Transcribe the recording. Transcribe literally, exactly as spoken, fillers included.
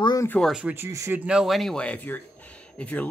Rune course, which you should know anyway. If you're if you're